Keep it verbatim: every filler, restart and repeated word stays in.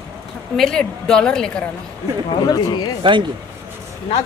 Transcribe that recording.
मेरे लिए डॉलर लेकर आना। Thank you.